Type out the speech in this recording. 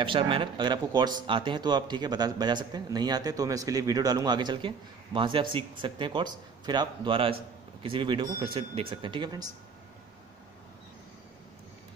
F sharp minor. अगर आपको chords आते हैं तो आप ठीक है बजा सकते हैं, नहीं आते तो मैं उसके लिए वीडियो डालूंगा आगे चल के, वहाँ से आप सीख सकते हैं कॉर्ड्स, फिर आप दोबारा किसी भी वीडियो को फिर से देख सकते हैं, ठीक है फ्रेंड्स।